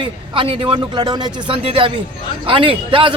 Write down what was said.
आणि निवडणूक लढवण्याची संधी द्यावी आणि त्याच.